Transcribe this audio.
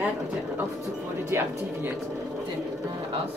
Und der Aufzug wurde deaktiviert. Der